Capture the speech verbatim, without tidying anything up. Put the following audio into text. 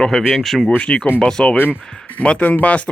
Trochę większym głośnikom basowym ma ten bas.